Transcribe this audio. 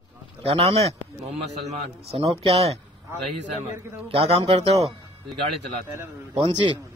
क्या नाम है? मोहम्मद सलमान। सनोप क्या है? रईस अहमद। क्या काम करते हो? गाड़ी चलाते हैं। कौन सी?